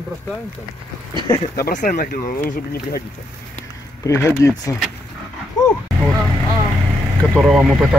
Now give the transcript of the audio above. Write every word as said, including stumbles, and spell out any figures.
Бросаем там? Да бросай нахрен, он уже не пригодится. Пригодится. Вот, которого мы пытаемся.